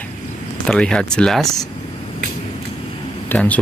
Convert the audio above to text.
Terlihat jelas dan.